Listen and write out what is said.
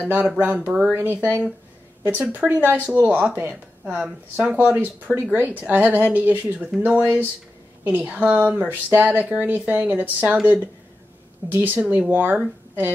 Not a brown burr or anything. It's a pretty nice little OpAmp. Sound quality is pretty great. I haven't had any issues with noise, any hum or static or anything, and it sounded decently warm.